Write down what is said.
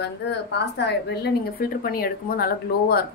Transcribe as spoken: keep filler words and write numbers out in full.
வந்து பாஸ்தா வெளில நீங்கள் ஃபில்டர் பண்ணி எடுக்கும்போது நல்லா க்ளோவாக இருக்கும்.